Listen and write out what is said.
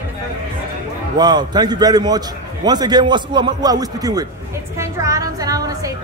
Wow, thank you very much. Once again, who are we speaking with? It's Kendra Adams, and I want to say